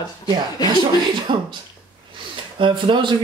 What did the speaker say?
Yeah, that's why you don't. For those of